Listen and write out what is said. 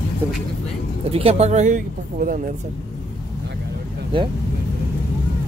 If you can't park right here, you can park over there on the other side. Yeah?